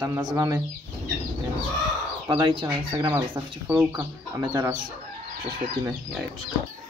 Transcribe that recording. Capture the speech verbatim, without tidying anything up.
Tam nazywamy. Więc wpadajcie na Instagrama, zostawcie followka, a my teraz prześwietlimy jajeczko.